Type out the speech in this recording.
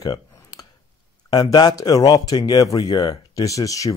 And that erupting every year. This is